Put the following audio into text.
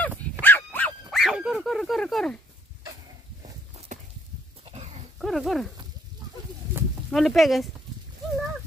Corre, corre, corre, corre, corre. Corre, corre. No le pegues.